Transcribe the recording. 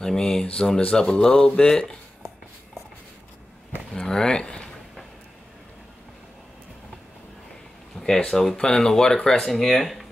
Let me zoom this up a little bit. All right. Okay, so we put in the watercress in here.